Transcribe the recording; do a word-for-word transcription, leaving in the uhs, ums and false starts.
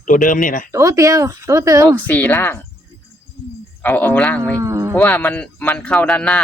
ตัวเดิมนี่นะ ตัวเดียวตัวเติม หกสี่ล่าง เอาเอาล่างไว้ เพราะว่ามันมันเข้าด้านหน้า